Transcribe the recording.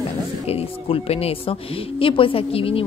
Así que disculpen eso. Y pues aquí vinimos.